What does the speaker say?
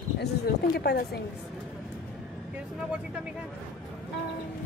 This is the Pinkie Pie that sings. ¿Quieres una bolsita, mija?